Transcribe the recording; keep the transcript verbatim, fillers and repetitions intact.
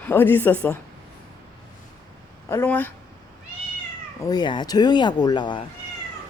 어디 있었어? 얼른 와. 오야, 조용히 하고 올라와.